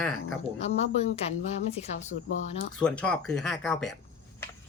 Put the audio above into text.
ครับผม เรามาเบิ่งกันว่ามันสิเข้าสูตรบ่เนาะ ส่วนชอบคือ 598